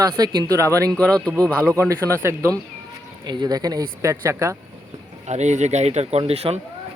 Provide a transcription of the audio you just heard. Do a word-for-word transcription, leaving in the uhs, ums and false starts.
আছে, কিন্তু রাবারিং করা, তবুও ভালো কন্ডিশন আছে একদম। এই যে দেখেন, এই স্পেয়ার চাকা আর এই যে গাড়িটার কন্ডিশন।